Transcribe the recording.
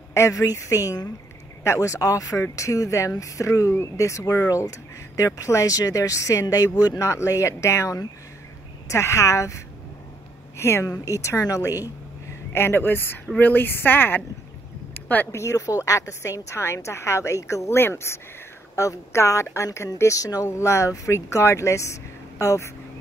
Everything that was offered to them through this world, their pleasure, their sin, they would not lay it down to have Him eternally. And it was really sad, but beautiful at the same time to have a glimpse of God unconditional love, regardless of